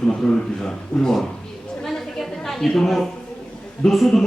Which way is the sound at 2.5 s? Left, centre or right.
Centre.